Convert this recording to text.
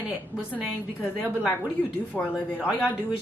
What's the name? Because they'll be like, what do you do for a living? All y'all do is